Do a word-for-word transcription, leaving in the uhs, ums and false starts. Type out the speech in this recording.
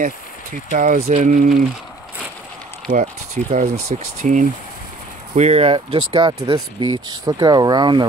two thousand, what, two thousand sixteen? We are at, just got to this beach. Look at how round the